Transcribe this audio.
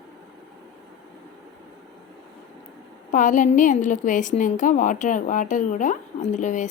పాలన్నీ అందులోకి వేసినాక వాటర్ కూడా అందులో.